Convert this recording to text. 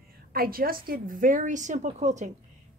I just did very simple quilting.